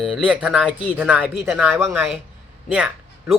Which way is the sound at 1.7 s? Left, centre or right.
Centre.